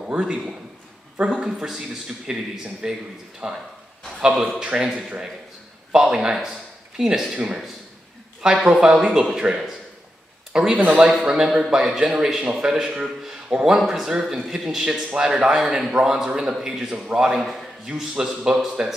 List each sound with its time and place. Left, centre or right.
0.1 s a man's voice: centre